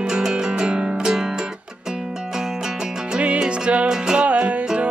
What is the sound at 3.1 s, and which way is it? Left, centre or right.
Music, right.